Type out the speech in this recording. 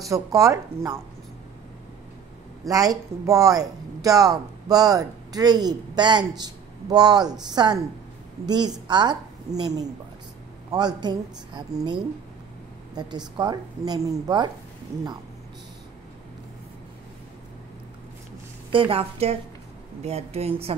Also called nouns. Like boy, dog, bird, tree, bench, ball, sun. These are naming words. All things have name, that is called naming word nouns. Then after we are doing some